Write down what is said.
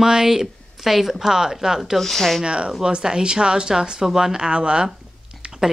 My favourite part about the dog trainer was that he charged us for 1 hour, but